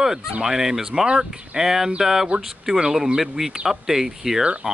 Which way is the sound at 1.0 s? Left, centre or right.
Right.